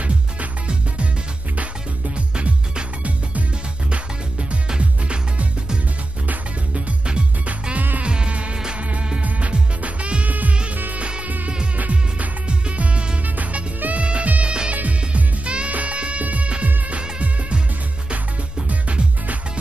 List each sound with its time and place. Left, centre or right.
1.6 s music: right
3.9 s music: right
8.0 s music: right
10.7 s music: right
11.0 s music: right
13.2 s music: right
14.0 s music: right
18.7 s music: right